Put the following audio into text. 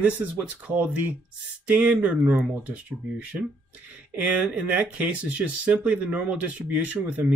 This is what's called the standard normal distribution. And in that case, it's just simply the normal distribution with a